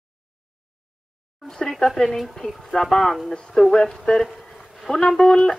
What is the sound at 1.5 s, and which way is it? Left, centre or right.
Speech, centre.